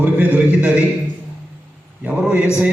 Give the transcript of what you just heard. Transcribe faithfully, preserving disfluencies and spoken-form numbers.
ఊరికే దొరికింది అది. ఎవరో ఏసయ్య.